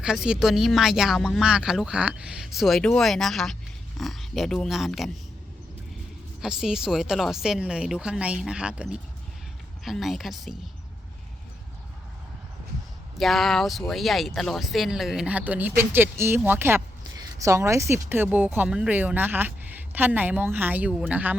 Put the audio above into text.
คัสซีตัวนี้มายาวมากๆค่ะลูกค้าสวยด้วยนะคะ เดี๋ยวดูงานกัน คัสซีสวยตลอดเส้นเลยดูข้างในนะคะ ตัวนี้ ข้างในคัสซี ยาวสวยใหญ่ตลอดเส้นเลยนะคะ ตัวนี้เป็น 7E หัว cab 210 เทอร์โบ common rail นะคะ ท่านไหนมองหาอยู่นะคะ